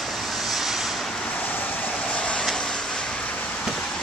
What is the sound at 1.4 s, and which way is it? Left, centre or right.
Vehicle, left.